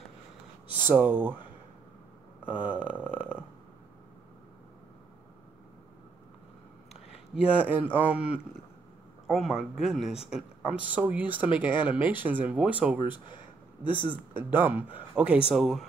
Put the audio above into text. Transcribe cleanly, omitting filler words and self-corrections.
So, yeah, and oh my goodness, and I'm so used to making animations and voiceovers. This is dumb. Okay, so.